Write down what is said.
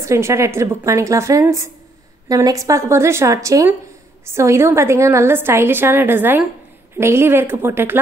Screenshot எடுத்துகிட்டு book பண்ணிக்கலாம் friends. நம்ம நெக்ஸ்ட் பார்க்க போகிறது short chain. So இதுவும் பார்த்தீங்கன்னா நல்ல ஸ்டைலிஷான டிசைன், டெய்லி வேர்க்கு போட்டுக்கலாம்.